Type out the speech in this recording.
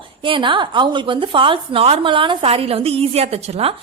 ஏன்னா அவங்களுக்கு வந்து ஃபால்ஸ் நார்மலான சாரியில வந்து ஈஸியா தைச்சிடலாம்.